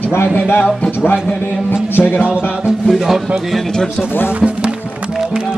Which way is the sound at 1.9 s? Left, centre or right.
Left.